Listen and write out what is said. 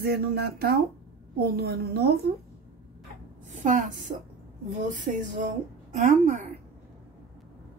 No Natal ou no Ano Novo? Façam, vocês vão amar.